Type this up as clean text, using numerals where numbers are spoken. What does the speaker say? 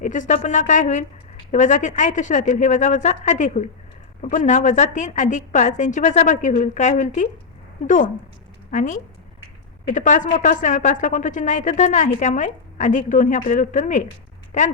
इथे सुद्धा पुन्हा काय होईल? हे वजा 3 आहे तसे राहतील, हे वजा वजा अधिक होईल. पुन्हा वजा 3 अधिक 5 यांची वजाबाकी होईल. काय होईल ती? 2. आणि इथं 5 मोठा असल्यामुळे 5ला कोणतं चिन्ह आहे? तर धन आहे, त्यामुळे अधिक 2 हे आपल्याला उत्तर मिळेल. त्यानंतर.